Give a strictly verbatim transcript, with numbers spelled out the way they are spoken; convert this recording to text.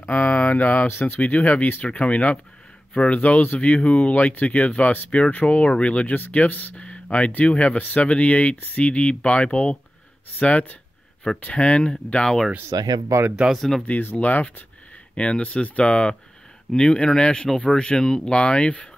On uh, since we do have Easter coming up, for those of you who like to give uh, spiritual or religious gifts, I do have a seventy-eight C D Bible set for ten dollars. I have about a dozen of these left, and this is the New International Version Live.